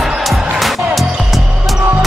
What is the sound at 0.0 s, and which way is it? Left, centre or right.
Music, centre.